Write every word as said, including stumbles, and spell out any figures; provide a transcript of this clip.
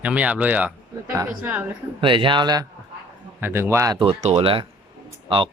ยังไม่อาบเลยเหรอ ตั้งแต่เช้าแล้ว เลยเช้าแล้ว ถึงว่าตูดตูดแล้ว ออก